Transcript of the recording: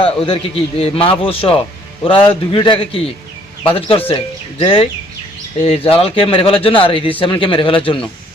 ওদেরকে কি মাহফুজ সহ ওরা 2 কোটি টাকা কি বাজেট করছে যে এই জালালকে মেরে ফেলার জন্য আর ইদ্রিস চেয়ারম্যানকে মেরে ফেলার জন্য।